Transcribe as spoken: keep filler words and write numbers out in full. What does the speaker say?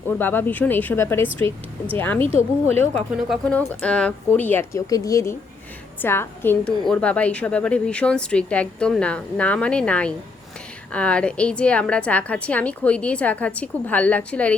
ওর বাবা ভীষণ এইসব ব্যাপারে স্ট্রিক্ট, যে আমি তবু হলেও কখনো কখনো করি আর কি, ওকে দিয়ে দিই চা, কিন্তু ওর বাবা এইসব ব্যাপারে ভীষণ স্ট্রিক্ট, একদম না, না মানে নাই। আর এই যে আমরা চা খাচ্ছি, আমি খই দিয়ে চা খাচ্ছি, খুব ভালো লাগছিলো। আর।